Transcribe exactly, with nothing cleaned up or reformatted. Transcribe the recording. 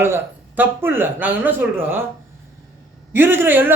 அவ்வளோதான், தப்பு இல்லை. நாங்கள் என்ன சொல்கிறோம், இருக்கிற எல்லா.